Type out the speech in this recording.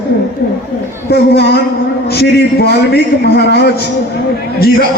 भगवान श्री वाल्मीकि महाराज जी दा।